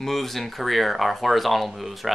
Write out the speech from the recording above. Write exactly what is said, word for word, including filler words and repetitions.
Moves in career are horizontal moves rather.